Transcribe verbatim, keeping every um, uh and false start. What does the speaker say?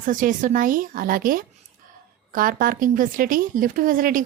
చేస్తున్నాయి. అలాగే car parking facility, lift facility.